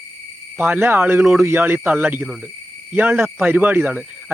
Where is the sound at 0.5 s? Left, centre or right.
Right.